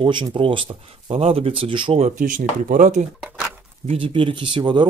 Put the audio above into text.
Очень просто. Понадобятся дешевые аптечные препараты в виде перекиси водорода.